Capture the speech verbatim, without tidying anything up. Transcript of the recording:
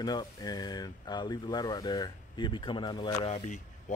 Up and I'll leave the ladder out there. He'll be coming down the ladder. I'll be